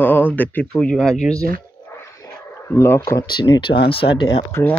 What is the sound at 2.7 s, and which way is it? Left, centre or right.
Speech, left.